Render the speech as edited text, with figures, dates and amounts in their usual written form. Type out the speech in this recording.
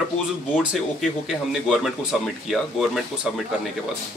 Proposal board से okay होके हमने गवर्नमेंट को सबमिट किया। गवर्नमेंट को सबमिट करने के बाद।